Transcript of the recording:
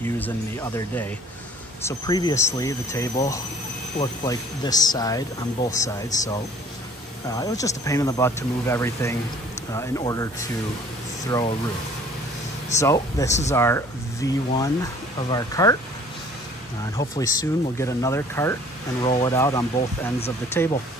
Using the other day. So previously the table looked like this side on both sides. So it was just a pain in the butt to move everything in order to throw a roof. So this is our V1 of our cart. And hopefully soon we'll get another cart and roll it out on both ends of the table.